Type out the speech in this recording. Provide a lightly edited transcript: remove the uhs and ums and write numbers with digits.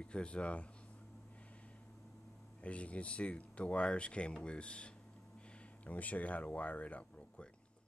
Because as you can see, the wires came loose. I'm going to show you how to wire it up real quick.